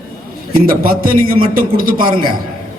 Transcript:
இந்த 10 நீங்க மட்டும் கொடுத்து பாருங்க.